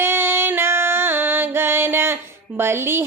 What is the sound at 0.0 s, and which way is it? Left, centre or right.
Music, right.